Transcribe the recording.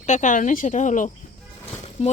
একটা কারণে, সেটা হলো।